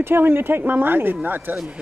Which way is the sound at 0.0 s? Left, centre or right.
Right.